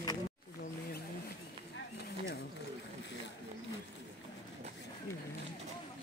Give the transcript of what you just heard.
Tudom én. Ja. Igen.